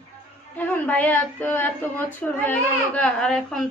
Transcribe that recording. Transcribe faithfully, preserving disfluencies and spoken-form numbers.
এখন ভাইয়া তো এত বছর হয়ে গেল গা, আর এখন।